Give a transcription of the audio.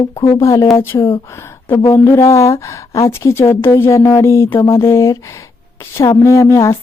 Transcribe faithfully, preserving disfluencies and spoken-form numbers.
খুব ভালো আছো। তো বন্ধুরা, আজকে চোদ্দোই জানুয়ারি তোমাদের সামনে আমি।